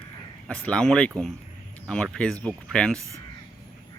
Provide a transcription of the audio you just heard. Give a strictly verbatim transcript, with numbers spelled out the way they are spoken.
আসসালামু আলাইকুম আমার ফেসবুক ফ্রেন্ডস।